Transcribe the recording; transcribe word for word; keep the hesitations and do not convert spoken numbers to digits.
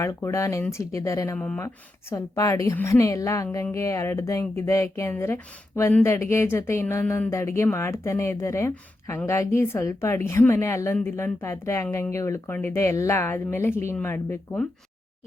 ಕೂಡ ನೆನೆಸಿಟ್ಟಿದ್ದಾರೆ ನಮ್ಮಮ್ಮ. ಸ್ವಲ್ಪ ಅಡುಗೆ ಮನೆ ಎಲ್ಲ ಹಂಗಂಗೆ ಹರಡ್ದಂಗಿದೆ, ಯಾಕೆ ಅಂದರೆ ಒಂದು ಅಡುಗೆ ಜೊತೆ ಇನ್ನೊಂದೊಂದು ಅಡುಗೆ ಮಾಡ್ತಾನೆ ಇದ್ದಾರೆ. ಹಾಗಾಗಿ ಸ್ವಲ್ಪ ಅಡುಗೆ ಮನೆ ಅಲ್ಲೊಂದು ಇಲ್ಲೊಂದು ಪಾತ್ರೆ ಹಂಗಂಗೆ ಉಳ್ಕೊಂಡಿದೆ. ಎಲ್ಲ ಆದಮೇಲೆ ಕ್ಲೀನ್ ಮಾಡಬೇಕು.